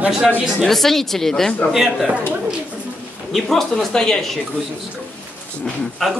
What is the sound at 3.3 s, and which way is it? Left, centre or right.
Speech, centre.